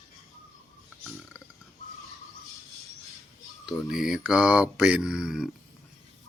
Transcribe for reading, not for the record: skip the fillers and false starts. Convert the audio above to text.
ตัวนี้ก็เป็น